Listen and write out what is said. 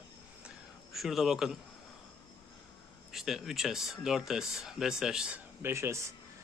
Şurada bakın işte 3S, 4S, 5S, 5S.